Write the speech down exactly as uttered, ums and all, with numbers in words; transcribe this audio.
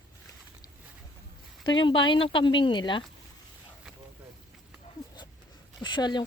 Ito yung bahay ng kambing nila. Social yung